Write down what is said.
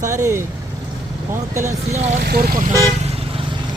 సారి Pawan Kalyan CM అవ్వాలని కోరుకుంటున్నాను.